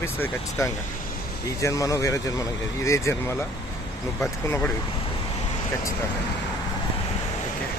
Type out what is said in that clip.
చూపిస్తుంది ఖచ్చితంగా. ఈ జన్మనో వేరే జన్మనో కాదు, ఇదే జన్మలో నువ్వు బతుకున్నప్పుడు చూపిస్తుంది ఖచ్చితంగా. ఓకే.